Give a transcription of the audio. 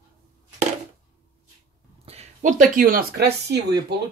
Вот такие у нас красивые получились.